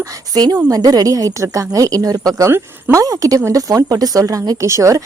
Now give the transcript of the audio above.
சீனுவும் வந்து ரெடி ஆயிட்டு இருக்காங்க. இன்னொரு பக்கம் மாயா கிட்ட வந்து போன் போட்டு சொல்றாங்க கிஷோர்.